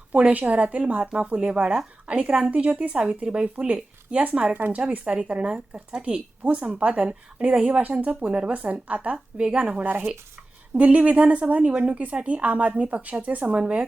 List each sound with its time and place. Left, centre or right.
0.1 s a woman's voice: right
4.8 s a woman's voice: centre